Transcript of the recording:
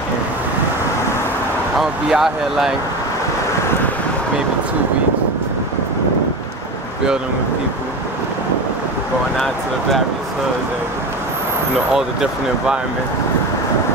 I'm gonna be out here like maybe 2 weeks, building with people, going out to the various hoods and, you know, all the different environments.